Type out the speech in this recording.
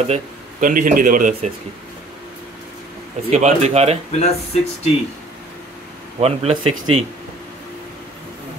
है, कंडीशन भी ज़बरदस्त है इसकी। इसके बाद दिखा रहे हैं plus 60। 1 plus 60।